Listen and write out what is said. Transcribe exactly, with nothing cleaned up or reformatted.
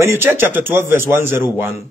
When you check chapter twelve, verse one oh one,